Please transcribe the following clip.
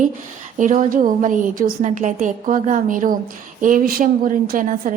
ఈరోజు మరి చూసినట్లయితే ఎక్కువగా మీరు ఏ విషయం గురించైనా సరే.